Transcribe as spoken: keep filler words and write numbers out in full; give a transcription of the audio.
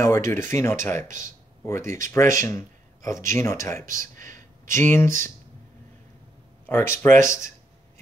Are due to phenotypes, or the expression of genotypes. Genes are expressed.